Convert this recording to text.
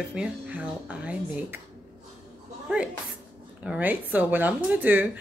With me how I make grits. All right, so what I'm going to do,